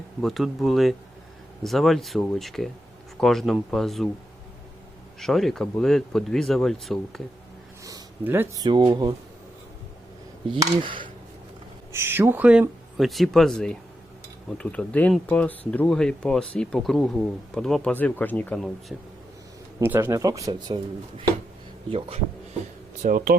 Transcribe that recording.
Бо тут були завальцовочки. В кожному пазу шарика були по дві завальцовки. Для цього їх щухаємо, оці пази. Отут один паз, другий паз і по кругу по два пази в кожній канавці. Ну, це ж не так все, це як? Це отак.